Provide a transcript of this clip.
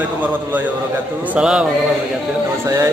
Assalamualaikum warahmatullahi wabarakatuh. Assalamualaikum warahmatullahi wabarakatuh. Nama saya